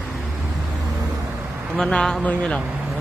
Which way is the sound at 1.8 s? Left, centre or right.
Centre.